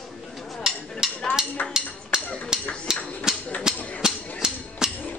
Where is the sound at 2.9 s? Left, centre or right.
Centre.